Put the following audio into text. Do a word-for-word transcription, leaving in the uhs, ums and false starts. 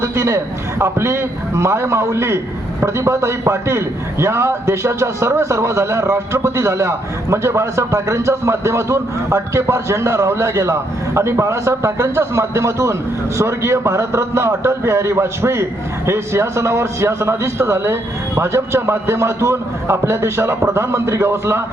पद्धतीने आपली माय माऊली प्रतिभाताई पाटील या देशाच्या सर्व सर्व झाल्या, राष्ट्रपती झाल्या. म्हणजे बाळासाहेब ठाकरेंच्याच माध्यमातून अटकेपार झेंडा रावला गेला आणि बाळासाहेब ठाकरेंच्याच माध्यमातून स्वर्गीय भारतरत्न अटल बिहारी वाजपेयी हे सिंहासनावर सिंहासनाधीष्ट झाले. भाजपच्या माध्यमातून आपल्या देशाला प्रधानमंत्री गवसला.